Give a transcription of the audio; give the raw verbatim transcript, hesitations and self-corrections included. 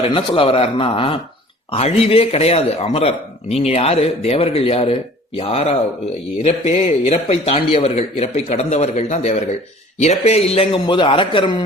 என்ன சொல்ல வர்றாருன்னா, அழிவே கிடையாது அமரர். நீங்க யாரு? தேவர்கள் யாரு? யாரா? இறப்பே இறப்பை தாண்டியவர்கள், இறப்பை கடந்தவர்கள் தான் தேவர்கள். இறப்பே இல்லைங்கும் போது அரக்கரும்.